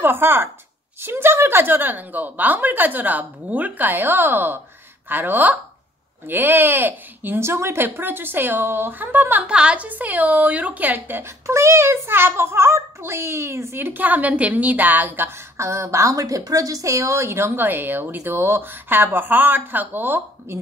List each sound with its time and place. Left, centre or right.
0.0 s a woman's voice: right
9.5 s a woman's voice: centre
11.4 s a woman's voice: right
13.8 s a woman's voice: right